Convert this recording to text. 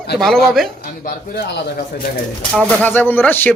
ভালোভাবে। আমি বার করে আলাদা কাছে দেখাই দিই। আলাদা খাঁচায় বন্ধুরা। শেপ।